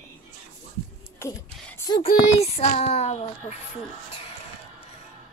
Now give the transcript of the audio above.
Okay, so guys, feet.